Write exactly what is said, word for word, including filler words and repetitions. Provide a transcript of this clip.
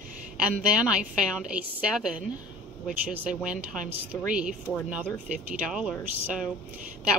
And then I found a seven, which is a win times three for another fifty dollars. So that